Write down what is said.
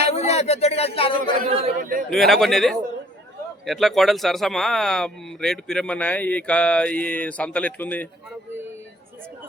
నువ్వేనా కొనేది? ఎట్లా కోడలు సరసమా? రేటు పిరమన్నా? ఈ సంతలు ఎట్లుంది?